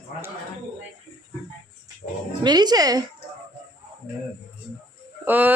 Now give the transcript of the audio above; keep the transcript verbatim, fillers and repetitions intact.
বেরিয়েছে ও।